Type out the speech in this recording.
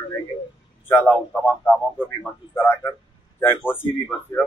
देंगे इंशाअल्लाह। उन तमाम कामों को भी मंजूर कराकर चाहे कोसी भी बस्ती।